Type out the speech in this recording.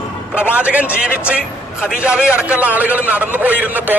പ്രവാചകൻ ജീവിച്ച് ഖദീജാബി അടക്കമുള്ള ആളുകൾ നടന്നു പോയിരുന്ന.